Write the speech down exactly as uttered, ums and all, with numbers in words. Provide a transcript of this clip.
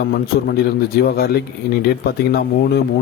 Mansoor மண்டியிலிருந்து Jeeva garlic. இன்னைக்கு date பார்த்தீங்கன்னா மூணு மூணு.